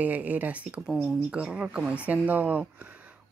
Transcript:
Era así como un grrr, como diciendo.